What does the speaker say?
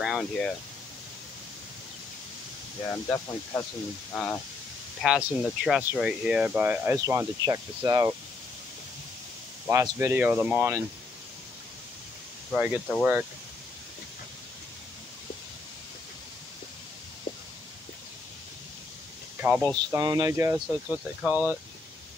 Around here. Yeah, I'm definitely passing the truss right here, but I just wanted to check this out. Last video of the morning before I get to work. Cobblestone, I guess that's what they call it.